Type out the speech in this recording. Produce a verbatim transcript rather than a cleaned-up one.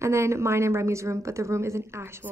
And then mine and Remy's room, but the room is an actual.